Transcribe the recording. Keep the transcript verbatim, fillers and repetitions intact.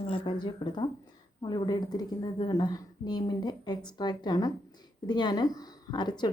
നിങ്ങളെ പരിചയപ്പെടുത്താം. നമ്മളിവിടെ എടുത്തിരിക്കുന്നത് കണ്ട നീമിന്റെ എക്സ്ട്രാക്റ്റാണ്. ഇത് ഞാൻ അരച്ചെടുത്ത്.